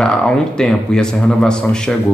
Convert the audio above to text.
Há um tempo e essa renovação chegou.